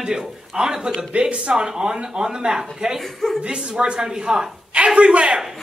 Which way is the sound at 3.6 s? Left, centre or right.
Right.